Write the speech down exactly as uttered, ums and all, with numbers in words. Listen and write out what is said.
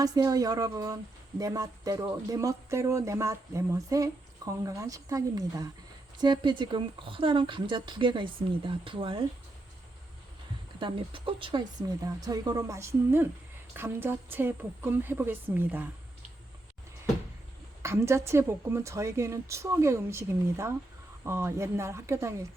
안녕하세요 여러분. 내 맛대로 내 멋대로 내 맛 내 멋의 건강한 식탁입니다. 제 앞에 지금 커다란 감자 두 개가 있습니다. 두 알. 그 다음에 풋고추가 있습니다. 저 이거로 맛있는 감자채 볶음 해보겠습니다. 감자채 볶음은 저에게는 추억의 음식입니다. 어, 옛날 학교 다닐